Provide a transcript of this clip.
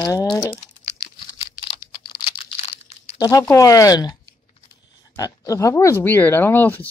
The popcorn! The popcorn is weird. I don't know if it's